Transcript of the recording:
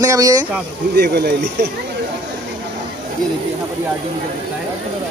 कितने का भैया ये? देखो ले लिया। ये देखिए यहाँ पर ये आर्टिफिशियल कुत्ता है।